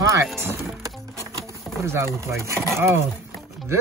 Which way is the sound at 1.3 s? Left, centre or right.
Right.